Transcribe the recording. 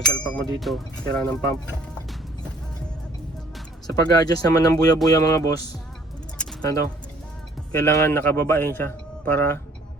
Salpak mo dito, kailangan ng pump. Sa pag-adjust naman ng buya-buya mga boss, ano, kailangan nakababa yan siya para